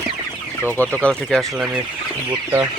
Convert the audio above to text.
তো গতকাল থেকে আসলে আমি ভুট্টা